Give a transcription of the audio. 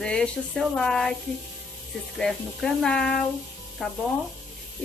Deixa o seu like, se inscreve no canal, tá bom?